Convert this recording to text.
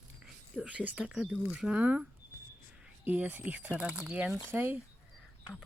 Już jest taka duża i jest ich coraz więcej. A